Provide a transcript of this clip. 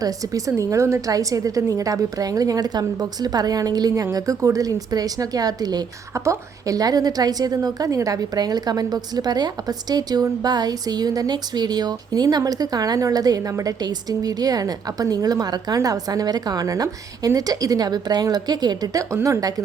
Recipes നിങ്ങളൊന്ന് try ചെയ്തിട്ട് നിങ്ങളുടെ അഭിപ്രായങ്ങൾ ഞങ്ങളുടെ കമൻറ്റ് ബോക്സിൽ പറയുകയാണെങ്കിൽ ഞങ്ങൾക്ക് കൂടുതൽ ഇൻസ്പിറേഷനൊക്കെ ആകത്തില്ലേ? അപ്പോൾ എല്ലാവരും ഒന്ന് ട്രൈ ചെയ്ത് നോക്കുക, നിങ്ങളുടെ അഭിപ്രായങ്ങൾ കമൻറ്റ് ബോക്സിൽ പറയുക. അപ്പോൾ stay tune, bye, see you in the next video. ഇനിയും നമ്മൾക്ക് കാണാനുള്ളത് നമ്മുടെ ടേസ്റ്റിംഗ് വീഡിയോ ആണ്. അപ്പോൾ നിങ്ങൾ മറക്കാണ്ട് അവസാനം വരെ കാണണം. എന്നിട്ട് ഇതിന്റെ അഭിപ്രായങ്ങളൊക്കെ കേട്ടിട്ട് ഒന്ന് ഉണ്ടാക്കി.